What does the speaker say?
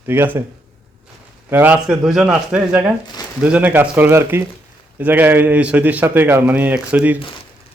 ঠিক আছে। তারা আজকে দুজন আসছে এই জায়গায়, দুজনে কাজ করবে আর কি। এই জায়গায় এই সৌদির সাথে, মানে এক সৌদির।